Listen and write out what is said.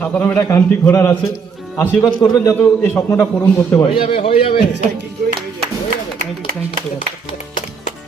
সাধারণ একটা কান্ট্রি ঘোরার আছে। আশীর্বাদ করবেন যাতে এই স্বপ্নটা পূরণ করতে পারি। হয়ে যাবে, হয়ে যাবে, হয়ে যাবে। Thank you, thank you so much.